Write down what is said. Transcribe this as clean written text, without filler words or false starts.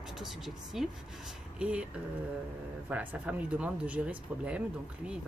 Plutôt subjectif. Et voilà, sa femme lui demande de gérer ce problème. Donc lui, il